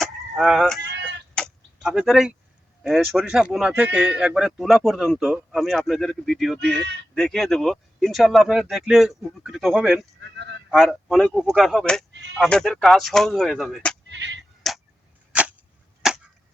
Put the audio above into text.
আপনাদের এই সরিষা বোনা থেকে একবারে তোলা পর্যন্ত আমি আপনাদেরকে ভিডিও দিয়ে দেখিয়ে দেবো। ইনশাল্লাহ আপনারা দেখলে উপকৃত হবেন আর অনেক উপকার হবে, আপনাদের কাজ সহজ হয়ে যাবে।